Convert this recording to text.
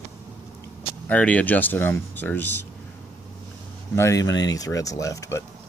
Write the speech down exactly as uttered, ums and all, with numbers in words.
I already adjusted them, so there's not even any threads left, but.